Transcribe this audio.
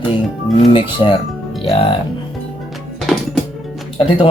Ating mixer. Yan. At ito.